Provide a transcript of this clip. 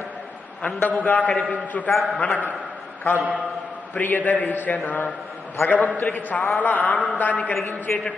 అందముగా కనిపించుట మనకి కాదు. ప్రియదర్శన భగవంతుడికి చాలా ఆనందాన్ని కలిగించేటట్టు.